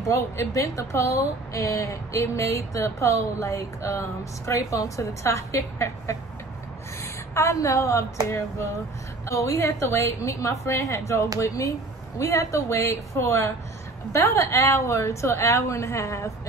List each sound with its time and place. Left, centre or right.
0.1 s a woman's voice: left
8.3 s speech: left
9.2 s speech: left